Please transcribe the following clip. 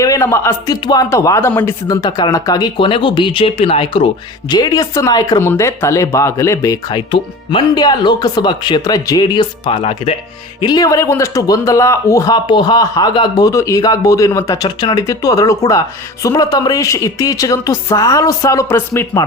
ನಮ್ಮ ಅಸ್ತಿತ್ವ ಅಂತ ವಾದ ಮಂಡಿಸಿದಂತ ಕಾರಣಕ್ಕಾಗಿ ಕೊನೆಗೂ ಬಿಜೆಪಿ ನಾಯಕರು ಜೆಡಿಎಸ್ ನಾಯಕರ ಮುಂದೆ ತಲೆ ಬಾಗಲೇಬೇಕಾಯಿತು. ಮಂಡ್ಯ ಲೋಕಸಭಾ ಕ್ಷೇತ್ರ ಜೆಡಿಎಸ್ ಪಾಲಾಗಿದೆ. ಇಲ್ಲಿಯವರೆಗೆ ಒಂದಷ್ಟು ಗೊಂದಲ, ಊಹಾಪೋಹ, ಹಾಗಾಗಬಹುದು ಹೀಗಾಗಬಹುದು ಎನ್ನುವಂತ ಚರ್ಚೆ ನಡೀತಿತ್ತು. ಅದರಲ್ಲೂ ಕೂಡ ಸುಮಲತಾ ಅಂಬರೀಶ್ ಇತ್ತೀಚೆಗಂತೂ ಸಾಲು ಸಾಲು ಪ್ರೆಸ್ ಮೀಟ್.